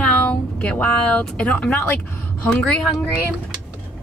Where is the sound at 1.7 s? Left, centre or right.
Left.